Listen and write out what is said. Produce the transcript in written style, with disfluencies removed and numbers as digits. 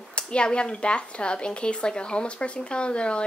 Yeah, we have a bathtub in case like a homeless person comes. They're